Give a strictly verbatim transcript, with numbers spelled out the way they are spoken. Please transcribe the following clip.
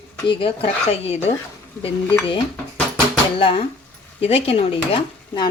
ಈಗ ಕರೆಕ್ಟಾಗಿ ಇದು ಬೆಂದಿದೆ ಎಲ್ಲ. ಇದಕ್ಕೆ ನೋಡಿ, ಈಗ ನಾನು.